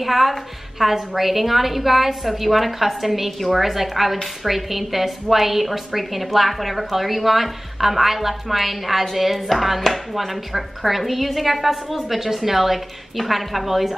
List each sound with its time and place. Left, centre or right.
0.0 s a woman's voice: centre